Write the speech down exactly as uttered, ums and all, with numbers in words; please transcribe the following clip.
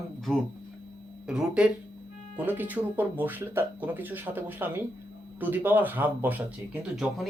Root, রুটের কোনো কিছুর উপর বসলে, তা কোনো কিছুর সাথে বসলে আমি to the power half বসাচ্ছি, কিন্তু যখনই।